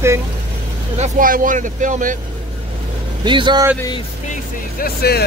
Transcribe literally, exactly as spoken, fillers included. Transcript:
And that's why I wanted to film it. These are the species. This is.